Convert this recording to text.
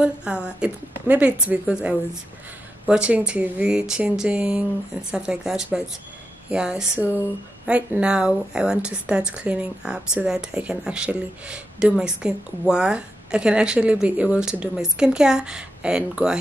Whole hour. Maybe it's because I was watching TV, changing and stuff like that, but yeah, so right now I want to start cleaning up so that I can actually do my skin, I can actually be able to do my skincare and go ahead.